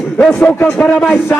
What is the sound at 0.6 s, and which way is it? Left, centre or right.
Speech, centre.